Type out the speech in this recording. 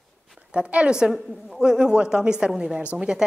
Tehát először ő volt a Mr. Univerzum, ugye.